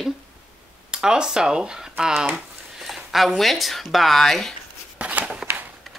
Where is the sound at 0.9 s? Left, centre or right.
Centre.